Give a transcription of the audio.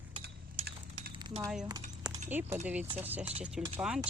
Маю. І подивіться, ще тюльпанчик.